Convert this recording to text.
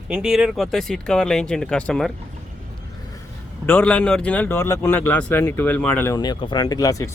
Interior కొత్త seat కవర్లు వేయించండి కస్టమర్. డోర్లు అన్ని ఒరిజినల్. డోర్లకు ఉన్న గ్లాసులు అన్ని 12 మోడలే ఉన్నాయి. ఒక ఫ్రంట్ గ్లాస్ ఇటు.